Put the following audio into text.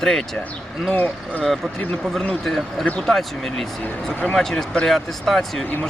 Третє, ну, потрібно повернути репутацію міліції, зокрема через переатестацію і